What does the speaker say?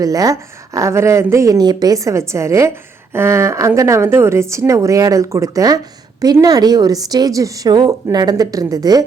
அவரை வந்து என்னைய பேச வச்சார். அங்கே நான் வந்து ஒரு சின்ன உரையாடல் கொடுத்தேன். பின்னாடி ஒரு ஸ்டேஜ் ஷோ நடந்துட்டு இருந்தது.